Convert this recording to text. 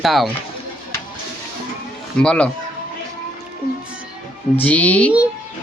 দাও, বলো। জি।